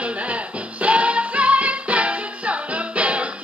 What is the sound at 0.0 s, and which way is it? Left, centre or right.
Music, right.